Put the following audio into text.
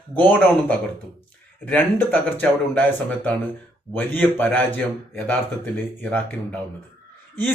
ഗോഡൌണും തകർത്തു. രണ്ട് തകർച്ച അവിടെ ഉണ്ടായ സമയത്താണ് വലിയ പരാജയം യഥാർത്ഥത്തിൽ ഇറാഖിനുണ്ടാവുന്നത്. ഈ